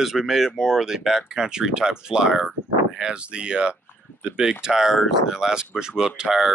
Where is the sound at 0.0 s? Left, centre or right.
Centre.